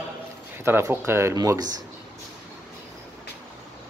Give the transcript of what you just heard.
حيت راه فوق المواكز.